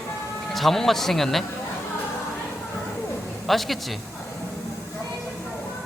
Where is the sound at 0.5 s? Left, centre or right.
Centre.